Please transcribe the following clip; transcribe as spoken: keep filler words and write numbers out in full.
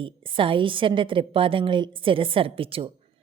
സായീശ്വരന്റെ തൃപ്പാദങ്ങളിൽ ശിരസ്സർപ്പിച്ചു.